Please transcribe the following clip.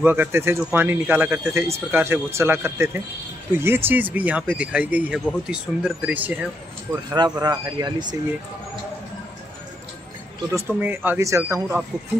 हुआ करते थे, जो पानी निकाला करते थे, इस प्रकार से वो चला करते थे। तो ये चीज़ भी यहाँ पे दिखाई गई है। बहुत ही सुंदर दृश्य है और हरा भरा हरियाली से ये। तो दोस्तों मैं आगे चलता हूँ और आपको खूब।